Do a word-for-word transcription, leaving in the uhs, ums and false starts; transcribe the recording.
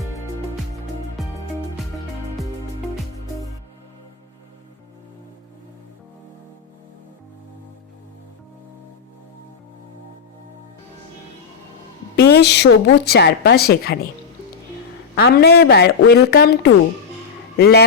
বেশ সবুজ চারপাশ এখানে। আমরা এবার welcome to.